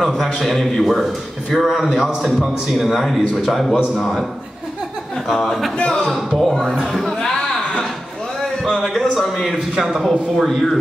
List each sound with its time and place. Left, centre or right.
0.4 s a man's voice: centre
5.3 s a man's voice: centre
5.9 s a man's voice: centre
6.1 s a man's voice: centre
8.7 s a sound: centre
9.3 s a man's voice: centre
10.3 s a man's voice: centre